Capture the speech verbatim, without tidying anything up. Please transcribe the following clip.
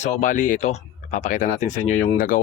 So bali ito, papakita natin sa inyo yung nagawa.